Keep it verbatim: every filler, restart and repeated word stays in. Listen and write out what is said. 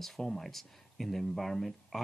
Fomites in the environment.